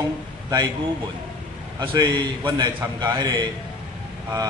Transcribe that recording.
台语文，啊，所以阮来参加彼个。